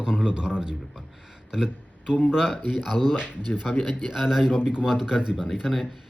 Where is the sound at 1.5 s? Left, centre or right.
Centre.